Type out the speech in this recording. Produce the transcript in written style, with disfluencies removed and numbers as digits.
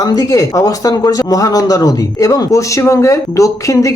দিকে অবস্থান করেছে মহানন্দা নদী এবং পশ্চিমবঙ্গের দক্ষিণ দিকে।